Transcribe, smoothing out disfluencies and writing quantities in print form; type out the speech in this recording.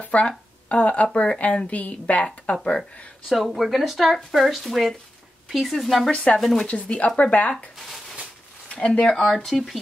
Front upper and the back upper. So we're going to start first with pieces number 7, which is the upper back, and there are two pieces.